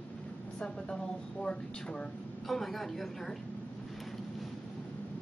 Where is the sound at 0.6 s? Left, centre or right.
Centre.